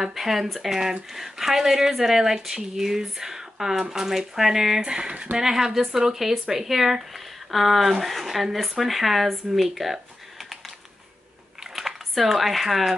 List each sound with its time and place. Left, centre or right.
0.0 s speech: centre
4.8 s speech: right
5.4 s speech: centre
11.7 s speech: centre